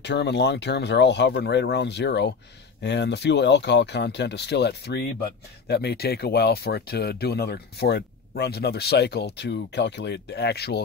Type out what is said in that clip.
Term and long terms are all hovering right around 0, and the fuel alcohol content is still at 3, but that may take a while for it to do another, for it runs another cycle to calculate the actual.